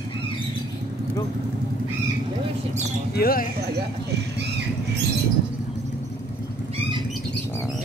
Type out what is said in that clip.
Iya, ya.